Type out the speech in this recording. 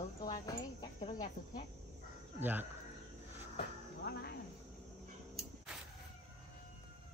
Qua cái cắt cho nó ra thịt khác. Dạ. Bỏ lá.